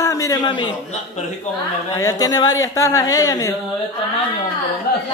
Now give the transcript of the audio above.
Mire, mami. No, pero sí como me ven. Allá tiene varias tazas ella, mire. Yo no veo tamaño, hombre.